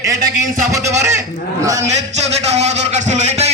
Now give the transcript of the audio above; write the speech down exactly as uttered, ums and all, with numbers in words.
এটা কি ইনসাফ হতে পারে না? ন্যায্য যেটা হওয়া দরকার ছিল এটাই।